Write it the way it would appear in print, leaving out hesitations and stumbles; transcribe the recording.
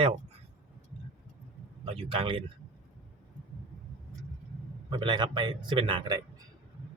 ว เราอยู่กลางเลน ไม่เป็นไรครับ ไปเซเว่นนาก็ได้